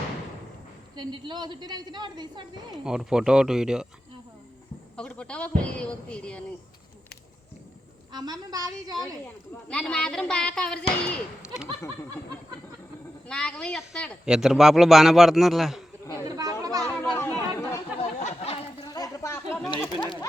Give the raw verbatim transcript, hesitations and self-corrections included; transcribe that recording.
రెండిట్లో ఒకటి నలిచిన ఒకటి తీసి ఒకటి. ఒకటి ఫోటో, ఒకటి వీడియో. ఒకటి ఫోటో, ఒకటి ఒక వీడియోని. అమ్మమ్మ బాగా చాలు. నన్ను మాత్రం బాగా కవర్ చెయ్యి, నాగమయ్య వస్తాడు. ఇద్దరు బాపలు బాగానే పడుతున్నారులే. ఇద్దరు బాపలు బాగా.